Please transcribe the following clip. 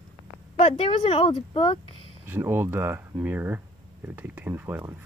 But there was an old book. There's an old mirror. They would take tinfoil and